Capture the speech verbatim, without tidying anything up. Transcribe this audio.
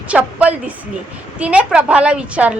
चप्पल दिसली. तिने प्रभाला विचारलं.